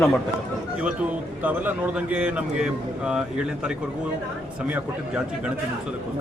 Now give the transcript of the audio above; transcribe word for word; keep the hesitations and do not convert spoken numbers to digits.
ಮಾಡ್ತಕ್ಕಂಥದ್ದು. ಇವತ್ತು ತಾವೆಲ್ಲ ನೋಡ್ದಂಗೆ ನಮಗೆ ಏಳನೇ ತಾರೀಕುವರೆಗೂ ಸಮಯ ಕೊಟ್ಟಿದ್ದು ಜಾತಿ ಗಣತಿ ಮುಗಿಸೋದಕ್ಕೋಸ್ಕರ.